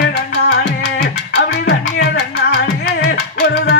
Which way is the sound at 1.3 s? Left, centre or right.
Left.